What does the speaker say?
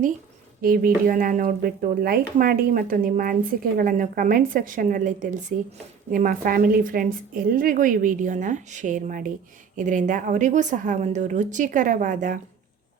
ಈ ವಿಡಿಯೋನ ನೋಡಿಬಿಟ್ಟು ಲೈಕ್ ಮಾಡಿ ಮತ್ತು ನಿಮ್ಮ ಅನಿಸಿಕೆಗಳನ್ನು ಕಮೆಂಟ್ ಸೆಕ್ಷನ್ನಲ್ಲಿ ತಿಳಿಸಿ. ನಿಮ್ಮ ಫ್ಯಾಮಿಲಿ, ಫ್ರೆಂಡ್ಸ್ ಎಲ್ರಿಗೂ ಈ ವಿಡಿಯೋನ ಶೇರ್ ಮಾಡಿ. ಇದರಿಂದ ಅವರಿಗೂ ಸಹ ಒಂದು ರುಚಿಕರವಾದ.